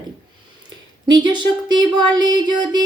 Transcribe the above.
নিজ শক্তি বলে যদি।